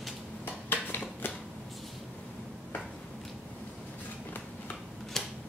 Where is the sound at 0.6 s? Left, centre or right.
Left.